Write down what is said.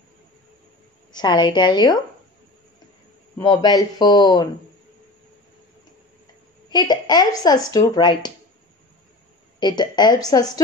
Shall I tell you? Mobile phone. It helps us to write. It helps us to